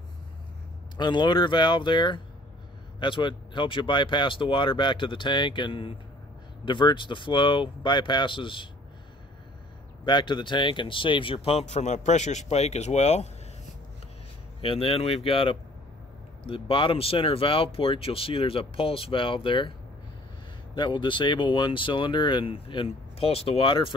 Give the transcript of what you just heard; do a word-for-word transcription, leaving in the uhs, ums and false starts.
Unloader valve there. That's what helps you bypass the water back to the tank and diverts the flow, bypasses back to the tank and saves your pump from a pressure spike as well. And then we've got a the bottom center valve port. You'll see there's a pulse valve there. That will disable one cylinder and, and pulse the water for